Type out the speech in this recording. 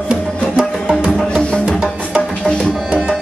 (no speech)